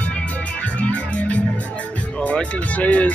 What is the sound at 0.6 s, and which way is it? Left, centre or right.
Music, centre.